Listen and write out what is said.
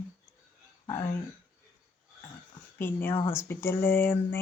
പിന്നെ ഹോസ്പിറ്റലിൽ നിന്ന്.